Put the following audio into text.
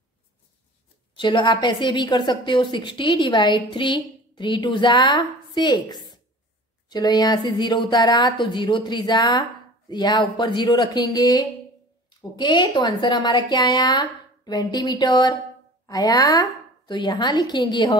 चलो आप ऐसे भी कर सकते हो, 60 डिवाइड 3, 3 2 जा 6। चलो यहाँ से 0 उतारा तो 0 3 जा, यहाँ ऊपर 0 रखेंगे। ओके, तो आंसर हमारा क्या आया? 20 मीटर आया। तो यहाँ लिखेंगे।